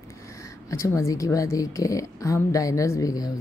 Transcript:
अच्छा, मज़े की बात ये कि हम डाइनर्स भी गए।